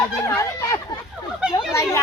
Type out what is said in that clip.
อะไร